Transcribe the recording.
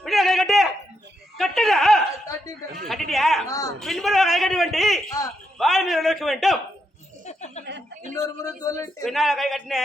பின்னால கை கட்டு. கட்டுடா. கட்டிட்டியா? பின்புறம் கை கட்டி வேண்டி வாய் மீது வைக்க வேண்டும். இன்னொரு முறை சொல்லிட்டு. பின்னால கை கட்டினேன்.